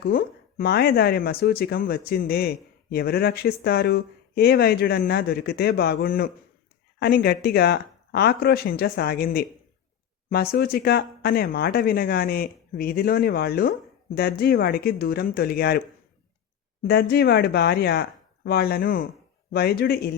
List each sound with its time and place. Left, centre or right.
0.0 s speech: left
16.8 s speech: left